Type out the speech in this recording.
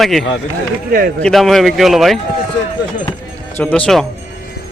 নাকি? কি দাম হয়ে বিক্রি হলো ভাই? 1400।